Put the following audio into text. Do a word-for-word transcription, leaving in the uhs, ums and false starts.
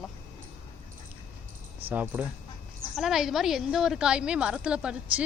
சாப்பிடு. ஆனால் நான் இது மாதிரி எந்த ஒரு காயுமே மரத்தில் பறித்து.